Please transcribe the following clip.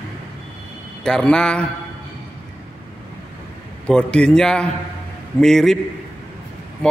Karena bodinya mirip.